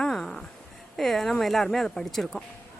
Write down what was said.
நம்ம எல்லாருமே அதை படிச்சிருக்கோம்.